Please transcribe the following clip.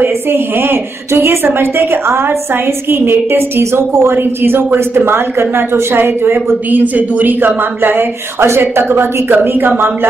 ऐसे हैं जो ये समझते हैं कि आज साइंस की लेटेस्ट चीज़ों को और इन चीज़ों को इस्तेमाल करना जो शायद जो है वो दीन से दूरी का मामला है और शायद तकवा की कमी का मामला।